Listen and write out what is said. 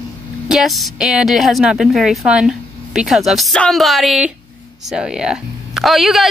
Yes, and it has not been very fun because of somebody. So yeah. Oh, you guys.